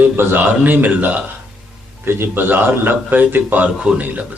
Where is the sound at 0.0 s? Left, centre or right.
Right.